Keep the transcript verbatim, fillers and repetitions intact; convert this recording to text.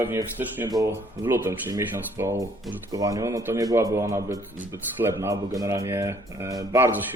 Pewnie w styczniu, bo w lutym, czyli miesiąc po użytkowaniu, no to nie byłaby ona zbyt, zbyt schlebna, bo generalnie bardzo się